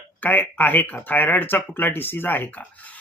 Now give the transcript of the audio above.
काय आहे का, थायरॉइडचा कुठला डिसीज आहे का.